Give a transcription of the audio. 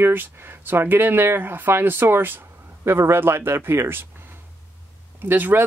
So when I get in there, I find the source, we have a red light that appears. This red